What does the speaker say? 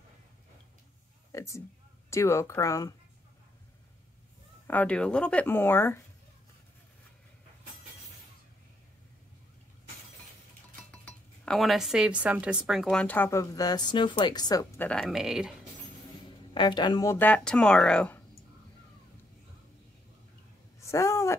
It's duochrome. I'll do a little bit more. I want to save some to sprinkle on top of the snowflake soap that I made. I have to unmold that tomorrow. So let